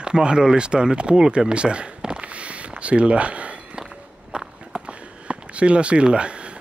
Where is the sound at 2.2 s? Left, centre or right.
Right.